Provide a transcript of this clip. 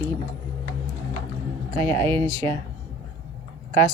Kaya ayan siya.